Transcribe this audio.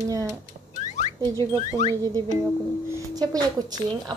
Dia juga punya, jadi Be nggak punya. Saya punya kucing.